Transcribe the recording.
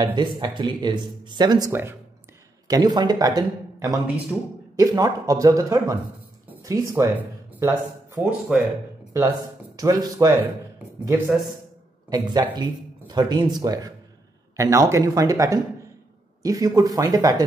That this actually is 7 square. Can you find a pattern among these two? If not, observe the third one. 3 square plus 4 square plus 12 square gives us exactly 13 square. And now can you find a pattern? If you could find a pattern,